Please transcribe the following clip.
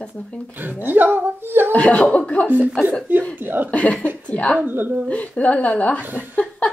Das noch hinkriege. Ja. Oh Gott. Also, Ja, die 8. Die 8. Lalala. Lalala.